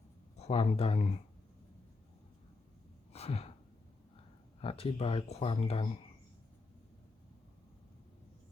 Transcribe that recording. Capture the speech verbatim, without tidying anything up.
ความดัน อธิบายความดัน